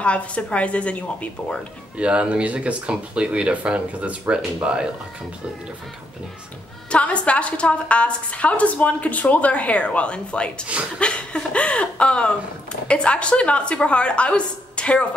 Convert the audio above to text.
Have surprises and you won't be bored. Yeah, and the music is completely different because it's written by a completely different company. So. Thomas Bashkatov asks, how does one control their hair while in flight? It's actually not super hard. I was terrified.